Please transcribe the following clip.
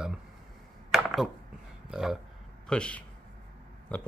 Push.